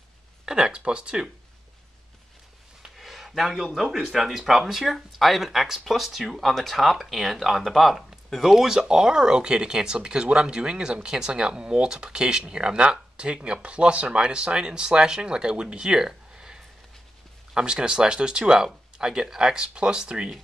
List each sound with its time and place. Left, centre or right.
0.5 s speech: centre
2.8 s a sound: centre
3.7 s speech: centre
17.6 s speech: centre